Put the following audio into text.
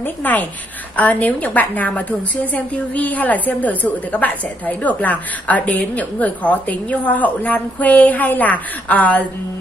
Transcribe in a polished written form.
Nick này. Nếu những bạn nào mà thường xuyên xem TV hay là xem thời sự thì các bạn sẽ thấy được là đến những người khó tính như Hoa hậu Lan Khuê hay là